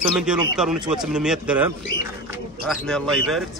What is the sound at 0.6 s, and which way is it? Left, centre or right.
Speech, centre.